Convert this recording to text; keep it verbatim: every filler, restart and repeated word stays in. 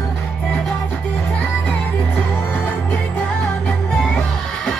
다 가질 듯한 attitude 그거면 돼.